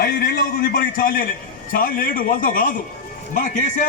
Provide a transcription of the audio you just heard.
5 ఏళ్ళు అవుతుంది ఇప్పటికి చాలు లేడు, వాళ్ళతో కాదు. మన కేసీఆర్.